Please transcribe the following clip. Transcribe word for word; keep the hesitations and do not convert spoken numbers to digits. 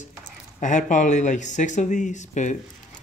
I had probably like six of these, but.